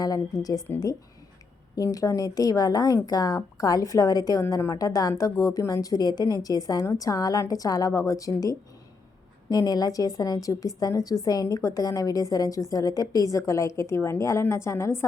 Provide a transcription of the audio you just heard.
తినాలనిపించేసింది. ఇంట్లోనైతే ఇవాళ ఇంకా కాలీఫ్లవర్ అయితే ఉందనమాట. దాంతో గోబీ మంచూరియా అయితే నేను చేశాను. చాలా అంటే చాలా బాగా వచ్చింది. నేను ఎలా చేశానని చూపిస్తాను, చూసేయండి. కొత్తగా నా వీడియోస్ ఎవరైనా చూసేవాళ్ళైతే ప్లీజ్ ఒక లైక్ అయితే ఇవ్వండి. అలా నా ఛానల్.